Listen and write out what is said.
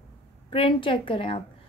Print check करें आप।